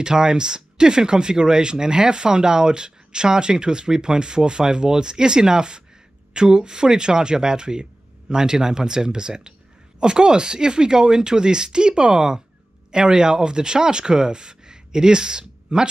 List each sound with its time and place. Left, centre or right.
0.0 s speech: right